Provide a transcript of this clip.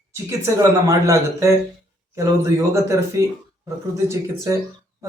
ಚಿಕಿತ್ಸೆಗಳನ್ನು ಮಾಡಲಾಗುತ್ತೆ. ಕೆಲವೊಂದು ಯೋಗ ಥೆರಪಿ, ಪ್ರಕೃತಿ ಚಿಕಿತ್ಸೆ.